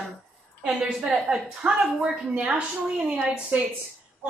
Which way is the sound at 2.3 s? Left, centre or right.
Right.